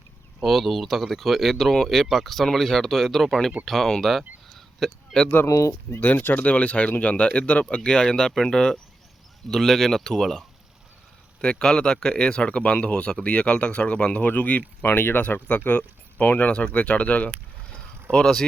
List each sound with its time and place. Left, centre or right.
0.4 s speech: centre
4.4 s a sound: centre
5.9 s speech: left
7.9 s speech: centre; by 14.6 s left
14.8 s speech: left
15.4 s speech: left
18.1 s speech: centre